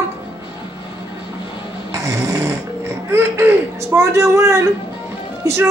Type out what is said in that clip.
Spawned in when? You should.